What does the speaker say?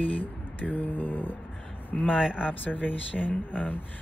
Through my observation.